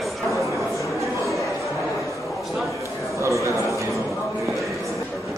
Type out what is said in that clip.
Dobro, gledamo.